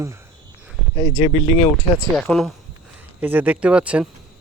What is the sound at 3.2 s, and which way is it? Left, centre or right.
Speech, centre.